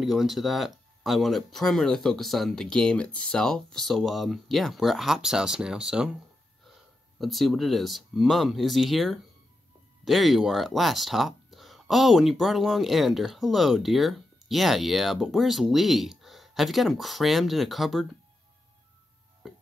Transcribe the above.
To go into that. I want to primarily focus on the game itself. So, yeah, we're at Hop's house now, so let's see what it is. Mum, is he here? There you are at last, Hop. Oh, and you brought along Ander. Hello, dear. Yeah, but where's Lee? Have you got him crammed in a cupboard?